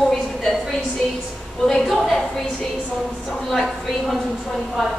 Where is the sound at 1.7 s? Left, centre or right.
Centre.